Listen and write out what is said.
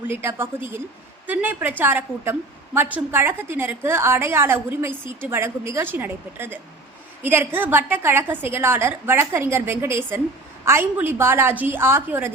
உள்ளிட்ட பகுதியில் திண்ணை பிரச்சார கூட்டம் மற்றும் கழகத்தினருக்கு அடையாள உரிமை சீட்டு வழங்கும் நிகழ்ச்சி நடைபெற்றது. இதற்கு வட்ட கழக செயலாளர் வழக்கறிஞர் வெங்கடேசன், ஐம்புலி பாலாஜி ஆகியோரது